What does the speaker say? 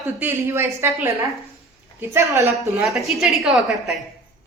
तेल ही वाईस टाकलं ना की चांगला लागतो. मग आता खिचडी कवा करताय?